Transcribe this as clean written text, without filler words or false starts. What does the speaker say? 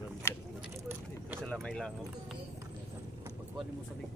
Dito sila may langaw. Pagkuha mo sa.